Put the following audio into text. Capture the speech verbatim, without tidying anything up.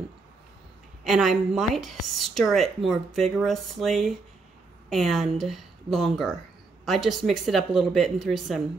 And I might stir it more vigorously and longer. I just mixed it up a little bit and threw some.